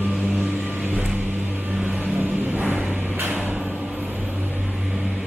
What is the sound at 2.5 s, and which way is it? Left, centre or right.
Vehicle, right.